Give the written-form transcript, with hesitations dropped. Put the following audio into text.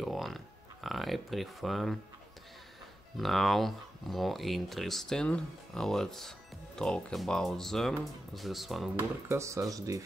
I prefer now more interesting. Let's talk about them. This one Wurkkos HD